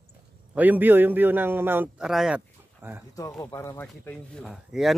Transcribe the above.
Oh, yung view ng Mount Arayat. Dito ako para makita yung view. Iyan.